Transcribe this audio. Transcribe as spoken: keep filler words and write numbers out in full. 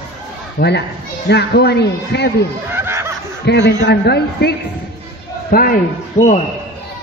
Wala. Nakuha ni Kevin. Kevin to Andoy. six, five, four.